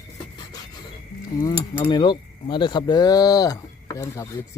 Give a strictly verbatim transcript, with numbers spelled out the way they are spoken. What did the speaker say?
อืมเอาเมลูกมาเด้อครับเด้อแฟนคลับ F C.